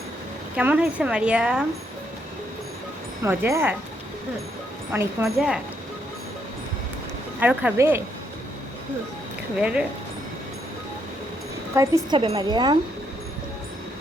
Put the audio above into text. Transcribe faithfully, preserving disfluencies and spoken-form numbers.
কেমন হয়েছে মারিয়াম? মজা? অনেক মজা। আরও খাবে? খাবে আরো? কয় পিস খাবে মারিয়াম?